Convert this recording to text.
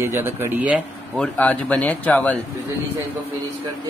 ये ज्यादा कड़ी है और आज बने हैं चावल। तो जल्दी से इनको फिनिश करते।